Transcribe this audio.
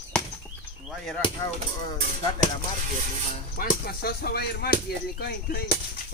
Wire આખા કાટેલા મારી દે એટલે એમાં. પાંચ પાંચ છ છ વાયર મારી દે એટલે કઈ કઈ.